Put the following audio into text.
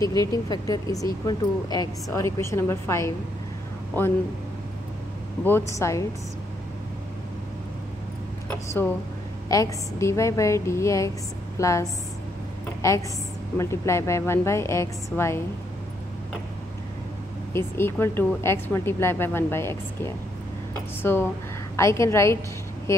Integrating factor is equal to x, or equation number 5 on both sides. So x dy by dx plus x multiplied by 1 by xy is equal to x multiplied by 1 by x square. So I can write here.